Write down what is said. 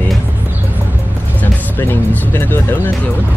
Some spinning. So we're gonna do a donut here.